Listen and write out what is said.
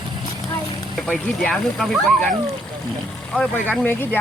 ไปคิดยางนึกเราไม่ไปกัน เอ้ยไปกันเมคิดยาง